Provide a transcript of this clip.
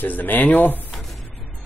Is the manual.